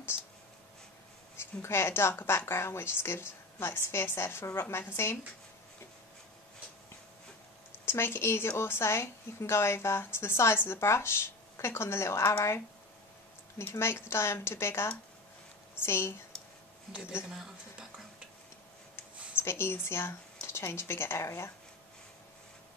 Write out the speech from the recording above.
You can create a darker background, which is good, like Sophia said, for a rock magazine. To make it easier also, you can go over to the size of the brush, click on the little arrow, and if you make the diameter bigger, see, And do a big amount of the background. It's a bit easier to change a bigger area.